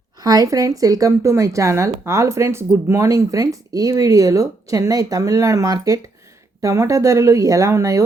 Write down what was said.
Hi friends, welcome to my channel. All friends, good morning friends. ఈ వీడియోలో Chennai Tamil Nadu market టమాటా ధరలు ఎలా ఉన్నాయో.